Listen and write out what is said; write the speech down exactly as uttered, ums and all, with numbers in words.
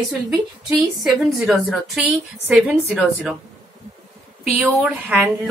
Will be three seven zero zero, three seven zero zero. Pure handloom.